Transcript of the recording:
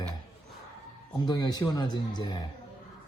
엉덩이가 시원하지 이제.